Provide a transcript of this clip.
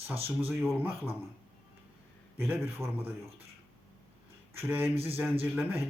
Saçımızı yolmaqla mı? Belə bir formada yoxdur. Kürəyimizi zəncirləməklə.